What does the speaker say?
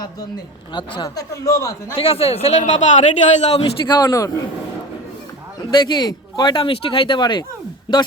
জন্য। আচ্ছা। আমাদের তো একটা লোভ আছে না। ঠিক আছে, ছেলের বাবা রেডি হয়ে যাও মিষ্টি খাওয়ানোর। দেখি কয়টা মিষ্টি খাইতে পারে।